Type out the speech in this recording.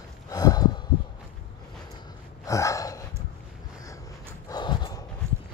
はあ。